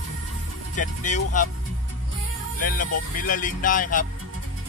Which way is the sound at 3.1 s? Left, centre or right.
Left.